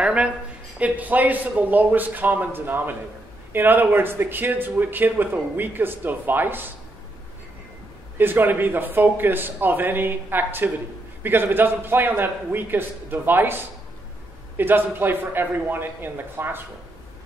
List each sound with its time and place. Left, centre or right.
0.0 s speech: centre
8.2 s a man's voice: right
14.6 s a man's voice: right